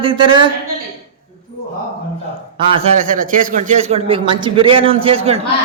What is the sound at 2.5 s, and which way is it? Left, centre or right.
A man's voice, right.